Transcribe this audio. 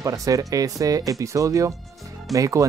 Para hacer ese episodio. México.